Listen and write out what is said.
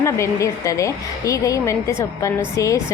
ಬೆಂದಿರ್ತದೆ. ಈಗ ಈ ಮೆಂತ್ಯ ಸೊಪ್ಪನ್ನು ಸೇರಿಸಿ.